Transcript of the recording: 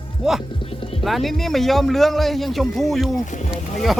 ว้า ปลานิลนี่ไม่ยอมเหลืองเลยยังชมพูอยู่ไม่ยอม